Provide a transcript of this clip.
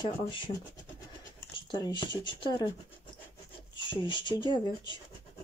8, 44, 39.